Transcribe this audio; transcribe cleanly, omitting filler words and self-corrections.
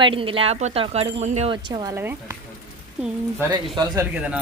పడింది, లేకపోతే ఒక అడుగు ముందే వచ్చేవాళ్ళమే. సరే, ఈ సలసలకి ఏదైనా.